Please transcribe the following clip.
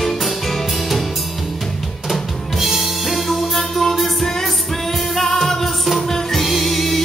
En un acto desesperado en su mejilla.